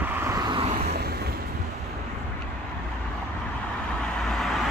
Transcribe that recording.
(no speech)